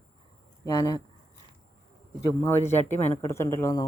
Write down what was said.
ഞാൻ ചുമ്മാ ഒരു ചട്ടി മെനക്കെടുത്തുണ്ടല്ലോ എന്ന്.